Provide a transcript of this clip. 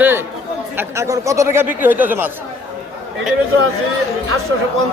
এখন কত টাকা বিক্রি হইতেছে মাছ?